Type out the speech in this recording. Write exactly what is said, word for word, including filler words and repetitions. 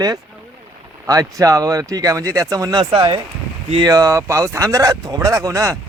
अच्छा, बरं, ठीक आहे. म्हणजे त्याचं म्हणणं असं आहे की अं, पाऊस, थांब जरा, थोबडा दाखव ना.